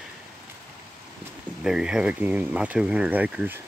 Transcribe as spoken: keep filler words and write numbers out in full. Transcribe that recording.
There you have it again, my two hundred acres.